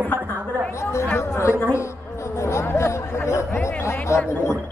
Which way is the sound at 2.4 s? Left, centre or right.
Left.